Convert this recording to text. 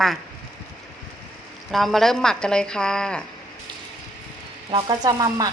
เรามาเริ่มหมักกันเลยค่ะ เราก็จะมาหมัก